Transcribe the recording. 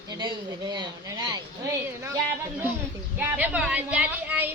จะได้ ได้ เฮ้ย ยาบำรุง ยา เดี๋ยวบอก บำรุง ยาดีไอ